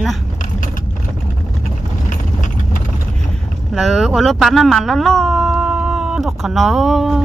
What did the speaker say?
Lỡ ô lô bán nó mà nó lo được nó.